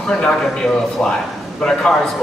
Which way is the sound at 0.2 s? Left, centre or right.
Centre.